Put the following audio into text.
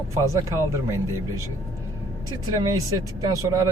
Çok fazla kaldırmayın debriyajı. Titreme hissettikten sonra.